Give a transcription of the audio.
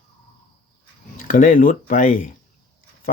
ก็เลยหลุดไป